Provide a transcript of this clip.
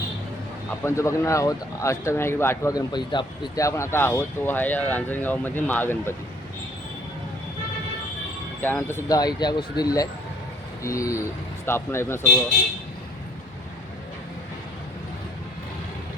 आपण जो बघणार आहोत अष्टविनायक आठवा गणपती, जिथे आपण आता आहोत तो आहे रांजणगावमध्ये महागणपती. त्यानंतर सुद्धा इथे या गोष्टी दिलेल्या आहेत की स्थापना आहे सर्व.